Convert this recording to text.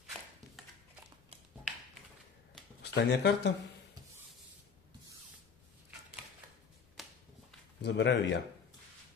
Остання карта. Забираю я.